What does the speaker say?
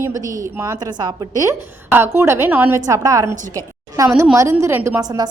Homeopathy மாத்திரை சாப்பிட்டு கூடவே நான்வெஜ் சாப்பிட ஆரம்பிச்சிருக்கேன். நான் வந்து மருந்து 2 மாதம் தான்.